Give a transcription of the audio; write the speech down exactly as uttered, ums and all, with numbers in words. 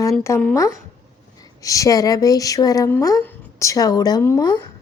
Kanthamma, Sharabeswaramma, Chowdamma.